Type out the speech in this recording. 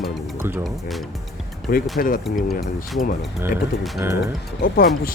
원 정도. 그죠. 예. 브레이크 패드 같은 경우에 한 15만 원. 애프터 부품으로. Upper arm.